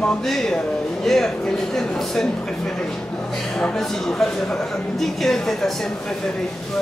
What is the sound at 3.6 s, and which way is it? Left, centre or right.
A woman's voice, centre.